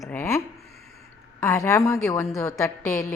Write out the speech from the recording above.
ಆರಾಮಾಗಿ ಒಂದು ತಟ್ಟೆಯಲ್ಲಿ.